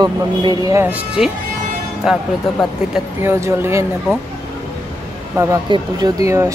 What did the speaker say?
বেরিয়ে আসছি, তারপরে তো বাতি টাতিও জ্বলিয়ে নেব, বাবাকে পুজো দিয়ে।